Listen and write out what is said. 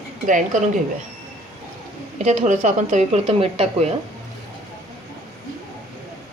Grind करून घेऊया. याच्यात थोडंसं आपण चवीपुरतं मीठ टाकूया.